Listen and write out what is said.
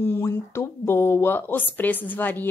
Muito boa. Os preços variam.